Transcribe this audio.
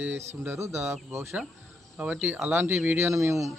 ఉండరు దాదాపు బహుశా. కాబట్టి అలాంటి వీడియోను మేము